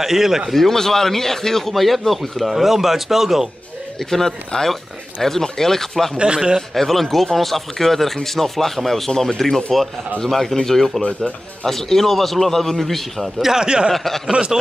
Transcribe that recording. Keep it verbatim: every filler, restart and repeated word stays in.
Eerlijk. De jongens waren niet echt heel goed, maar je hebt wel goed gedaan. Hè? Wel een buitenspelgoal. Ik vind dat, hij, hij heeft ook nog eerlijk gevlagd. Maar Echt, hè? Hij heeft wel een goal van ons afgekeurd en dan ging hij snel vlaggen. Maar we stonden al met drie nul voor, dus dat maakte er niet zo heel veel uit. Hè? Als het één nul was, Roland, hadden we nu ruzie gehad. Hè? Ja, ja. Dat was de